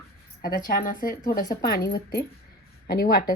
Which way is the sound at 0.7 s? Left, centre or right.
Left.